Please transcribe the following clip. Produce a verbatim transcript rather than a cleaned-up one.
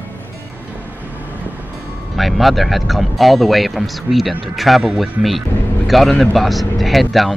My mother had come all the way from Sweden to travel with me. We got on the bus to head down.